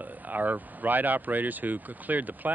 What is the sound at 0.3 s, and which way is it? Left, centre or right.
Speech, right.